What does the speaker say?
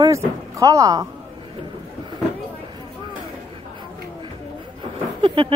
Where's Carla?